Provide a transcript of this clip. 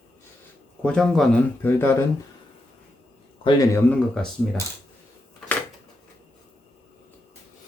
고장과는 별다른 관련이 없는 것 같습니다.